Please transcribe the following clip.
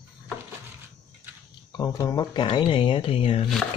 Còn phần bắp cải này thì mình.